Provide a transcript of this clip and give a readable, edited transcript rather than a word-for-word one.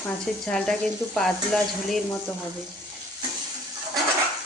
মাছের ঝালটা কিন্তু পাতলা ঝোলের মতো হবে।